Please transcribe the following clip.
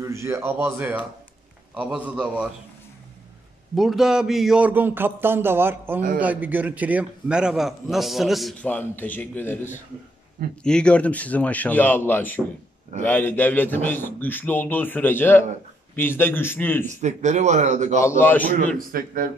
Gürcü'ye, Abaza'ya. Abaza da var. Burada bir yorgun kaptan da var. Onu da bir görüntüleyeyim. Merhaba, nasılsınız? Lütfen teşekkür ederiz. İyi gördüm sizi maşallah. Ya Allah'a şükür. Yani devletimiz güçlü olduğu sürece biz de güçlüyüz. İstekleri var herhalde. Buyurun, Allah'a şükür. İstekler.